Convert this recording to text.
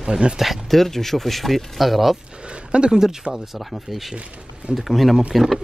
طيب نفتح الدرج ونشوف إيش فيه اغراض. عندكم درج فاضي صراحة ما في اي شيء. عندكم هنا ممكن.